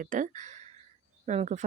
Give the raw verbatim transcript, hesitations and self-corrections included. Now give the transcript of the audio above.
നമുക്ക്.